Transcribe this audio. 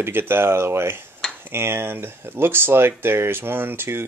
Good to get that out of the way. And it looks like there's 1, 2,